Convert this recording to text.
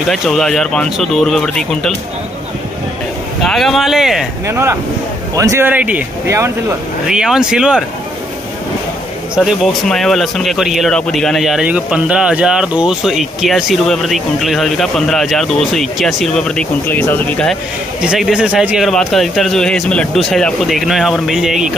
14,502 रुपये प्रति क्विंटल। कहाँ का माल है? नैनोरा। कौन सी वैरायटी है? रियावन सिल्वर। रियावन सिल्वर। साथ ही बॉक्स में आया हुआ लहसुन का एक और ये लोट आपको दिखाने जा रहे हैं, जो कि 15,281 रुपये प्रति क्विंटल के साथ बिका। 15,281 रुपये प्रति क्विंटल के हिसाब से बिका है। जैसे कि जैसे साइज की अगर बात करें, अधिकतर जो है इसमें लड्डू साइज आपको देखना यहाँ पर मिल जाएगी।